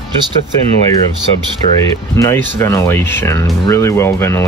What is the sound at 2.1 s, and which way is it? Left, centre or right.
Speech, centre.